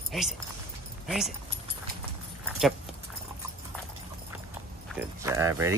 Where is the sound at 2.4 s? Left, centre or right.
Centre.